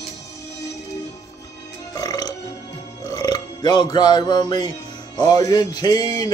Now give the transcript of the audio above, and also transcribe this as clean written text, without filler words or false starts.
Don't cry for me, Argentina.